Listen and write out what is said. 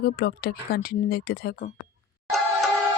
ব্লগটাকে continue দেখতে থাকো।